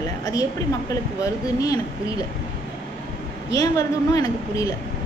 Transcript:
அது எப்படி மக்களுக்கு வருதுன்னே எனக்கு புரியல. ஏன் வருதுன்னும் எனக்கு புரியல.